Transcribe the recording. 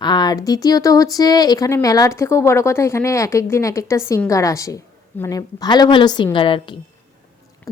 আর দ্বিতীয়ত হচ্ছে এখানে মেলার থেকেও বড় কথা, এখানে এক এক দিন এক একটা সিঙ্গার আসে, মানে ভালো ভালো সিঙ্গার আর কি।